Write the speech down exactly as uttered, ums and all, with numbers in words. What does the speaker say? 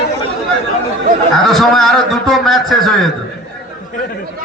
এত সময় আরো দুটো ম্যাচ শেষ হয়ে যেত।